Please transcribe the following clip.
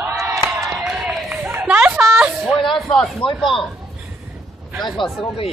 ナイスパス。もうナイスパス、もう一本。ナイスパス、すごくいい。